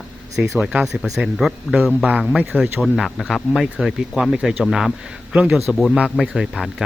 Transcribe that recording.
สีสวย 90%รถเดิมบางไม่เคยชนหนักนะครับ ไม่เคยพลิกคว่ำไม่เคยจมน้ำเครื่องยนต์สมบูรณ์มากไม่เคยผ่านการ